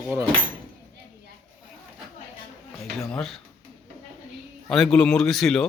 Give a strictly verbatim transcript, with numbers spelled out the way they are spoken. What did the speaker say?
করা। এই যে আমার অনেকগুলো মুরগি ছিল।